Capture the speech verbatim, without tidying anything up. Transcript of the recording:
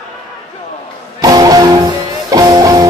(no speech)